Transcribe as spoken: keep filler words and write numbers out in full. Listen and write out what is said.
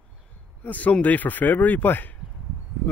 That's some day for February, boy.